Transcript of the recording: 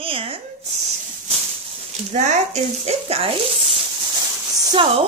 And that is it, guys. So